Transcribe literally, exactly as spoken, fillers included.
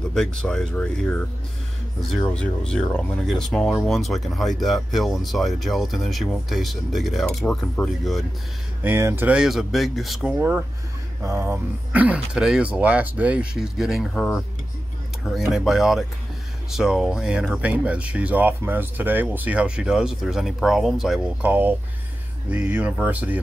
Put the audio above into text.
The big size right here, the zero zero zero. I'm gonna get a smaller one so I can hide that pill inside a gelatin, then she won't taste it and dig it out. It's working pretty good. And today is a big score. Um, today is the last day she's getting her her antibiotic, so, and her pain meds. She's off meds today. We'll see how she does. If there's any problems, I will call the university.